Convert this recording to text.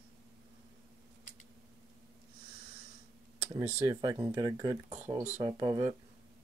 Let me see if I can get a good close-up of it.